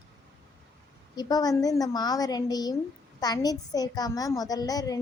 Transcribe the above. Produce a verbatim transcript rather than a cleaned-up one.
இப்போ வந்து இந்த மாவை ரெண்டையும் தண்ணி சேர்க்காம முதல்ல ரெண்டு.